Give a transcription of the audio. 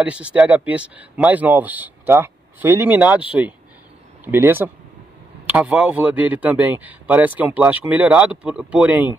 Esses THPs mais novos, tá? Foi eliminado isso aí, beleza? A válvula dele também parece que é um plástico melhorado, porém